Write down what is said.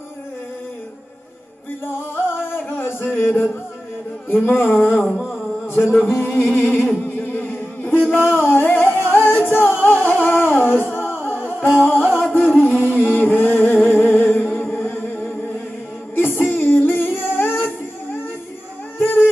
विलाए हज़रत इमाम जलवी विलाए एजाज़ कादरी है, इसीलिए। तेरी।